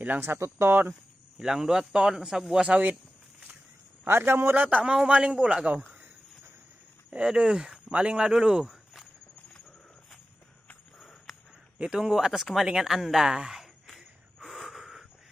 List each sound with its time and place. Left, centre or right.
0.3 s a man's voice: right
1.4 s speech: centre
4.0 s a man's voice: right
4.6 s a man's voice: right
4.8 s a man's voice: centre
7.1 s speech: centre
11.0 s a sound: centre
11.8 s speech: centre
13.9 s a sound: centre